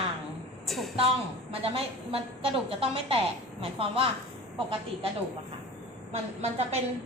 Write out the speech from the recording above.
ถูกต้องมันจะไม่มันกระดูกจะต้องไม่แตก หมายความว่าปกติกระดูกอะค่ะ มันจะเป็น